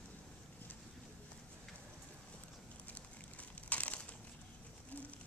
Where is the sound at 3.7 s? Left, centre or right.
Left.